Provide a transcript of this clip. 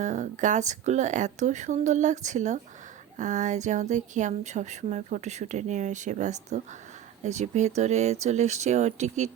গাছগুলো এত সুন্দর লাগছিল। আর যে আমাদের খিয়াম সবসময় ফটোশুটে নিয়ে এসে ব্যস্ত। এই যে ভেতরে চলে এসছে, ও টিকিট।